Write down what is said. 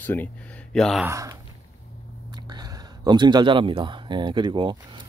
순이. 야, 엄청 잘 자랍니다. 예, 그리고